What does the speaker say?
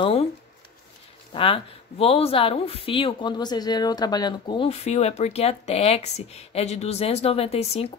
Tá? Vou usar um fio. Quando vocês verem eu trabalhando com um fio, é porque a Tex é de 295.